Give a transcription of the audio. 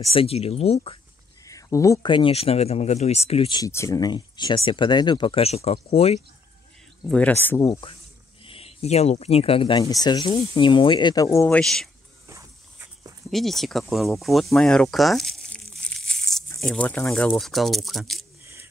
Садили лук. Лук, конечно, в этом году исключительный. Сейчас я подойду и покажу, какой вырос лук. Я лук никогда не сажу, не мой это овощ. Видите, какой лук? Вот моя рука. И вот она, головка лука.